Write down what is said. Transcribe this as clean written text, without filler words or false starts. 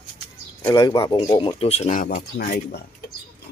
ឥឡូវបាទបងប្អូនមកទស្សនាបាទផ្នែកបាទ។